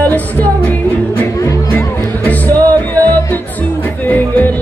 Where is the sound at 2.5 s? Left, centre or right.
Right.